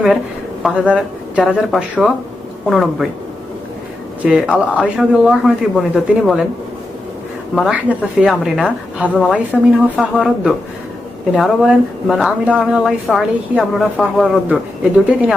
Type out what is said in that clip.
এর 4589, যে আয়েশা রাদিয়াল্লাহু আনহা থেকে বর্ণিত, তিনি বলেন, মান আহদাসা ফি আমরিনা হাযা মা লাইসা মিনহু ফাহুয়া রাদ্দু। তিনি আরো বলেন, মান আমিলা আমালান লাইসা আলাইহি আমরুনা ফাহুয়া রাদ্দু। এই দুটোই তিনি।